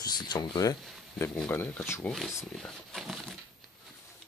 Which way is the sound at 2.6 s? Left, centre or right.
Centre.